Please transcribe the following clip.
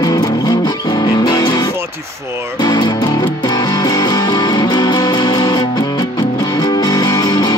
In 1944.